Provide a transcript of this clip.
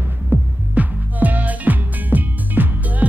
(no speech)